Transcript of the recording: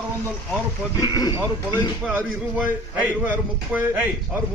600, 610, 615 రూపాయలు, 620, 620, 630, 6.